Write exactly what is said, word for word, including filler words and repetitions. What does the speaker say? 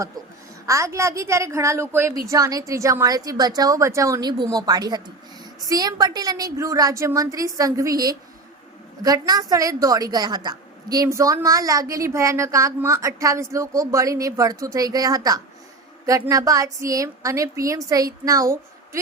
હતો. આગ લાગી ત્યારે ઘણા લોકોએ બીજા અને ત્રીજા માળેથી બચાવો બચાવોની બૂમો પાડી હતી. સીએમ પટેલ અને ગૃહ રાજ્યમંત્રી સંઘવીએ ઘટના સ્થળે દોડી ગયા હતા. ગેમ ઝોનમાં લાગેલી ભયાનક આગમાં અઠ્ઠાવીસ લોકો બળીને ભડથું થઈ ગયા હતા. ઘટના બાદ સીએમ અને પીએમ સહિતનાઓ.